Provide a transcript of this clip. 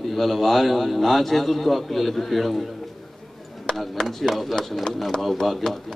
ఇవాళ వారి నా చేతులతో ఆ పిల్లలకు ఇప్పించడం నాకు మంచి అవకాశం, ఇది నా మా భాగ్యం.